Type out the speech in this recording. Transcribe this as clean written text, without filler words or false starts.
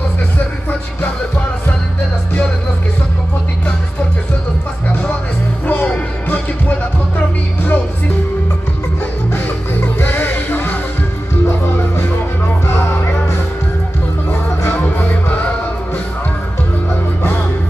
Los que se rifan chingarle para salir de las peores, los que son como titanes porque son los más cabrones. Wow, no hay quien pueda contra mi flow.